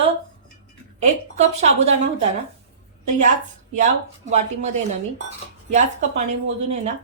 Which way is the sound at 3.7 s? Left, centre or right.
Right.